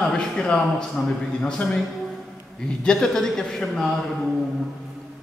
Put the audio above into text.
Veškerá moc na nebi i na zemi. Jděte tedy ke všem národům.